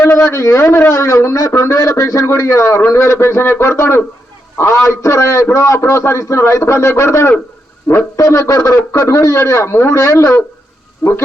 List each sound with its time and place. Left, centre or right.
0.0 s a sound: left
0.3 s a man's voice: left
0.9 s a man's voice: left